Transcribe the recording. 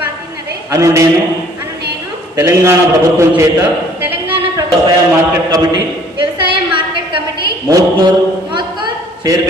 అను నేను తెలంగాణ ప్రభుత్వం చేత తెలంగాణ వ్యవసాయ మార్కెట్ కమిటీ వ్యవసాయ market committee Mothkur Mothkur chairman.